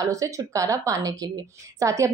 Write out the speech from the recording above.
बालों से छुटकारा पाने के लिए। साथ ही।